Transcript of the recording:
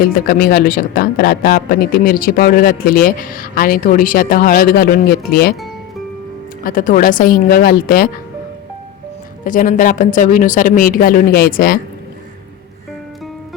तर कमी घालू शकता. तर आता आपण इथे मिरची पावडर घातलेली आहे आणि थोडीशी आता हळद घालून घेतली आहे. आता थोडासा हिंग घालते. त्याच्यानंतर आपण चवीनुसार मीठ घालून घ्यायचं आहे.